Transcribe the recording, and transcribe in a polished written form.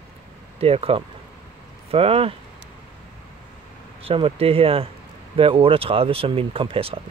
Der kom 40. Så må det her være 38 som min kompasretning.